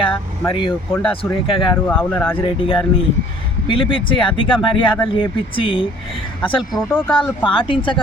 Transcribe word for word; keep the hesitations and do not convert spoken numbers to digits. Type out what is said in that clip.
మరియు కొండా సురేఖ గారు ఆవుల రాజిరెడ్డి గారిని పిలిపించి అధిక మర్యాదలు చేపించి అసలు ప్రోటోకాల్ పాటించక.